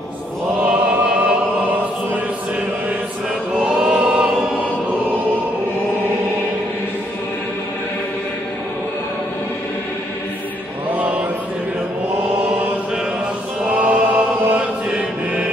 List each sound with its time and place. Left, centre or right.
0.7 s music: centre
3.6 s chant: centre
10.9 s chant: right
13.7 s music: centre